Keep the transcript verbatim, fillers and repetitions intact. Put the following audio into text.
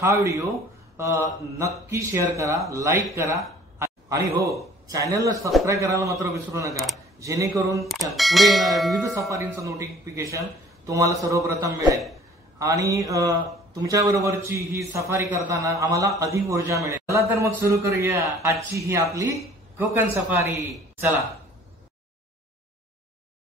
हा व्हिडिओ नक्की शेअर करा, लाईक करा आणि हो, चॅनलला सबस्क्राईब करायला मात्र विसरू नका, जेणेकरून पुढे येणाऱ्या विविध सफारींचं नोटिफिकेशन तुम्हाला सर्वप्रथम मिळेल आणि तुमच्याबरोबरची ही सफारी करताना आम्हाला अधिक ऊर्जा मिळेल. चला तर मग सुरू करूया आजची ही आपली कोकण सफारी. चला.